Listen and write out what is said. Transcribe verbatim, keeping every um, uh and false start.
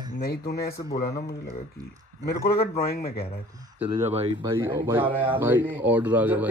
नहीं, तूने ऐसे बोला ना, मुझे लगा कि मेरे को लगा ड्राइंग में कह रहा है तू। चले जा भाई, भाई भाई भाई ऑर्डर आ गया भाई।